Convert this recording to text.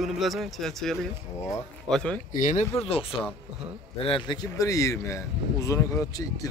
Uni bilasizmi qanchaligini? Ova. Aytmang. Eni 1.90. Balandligi 1.20. Uzuni, короче, 2.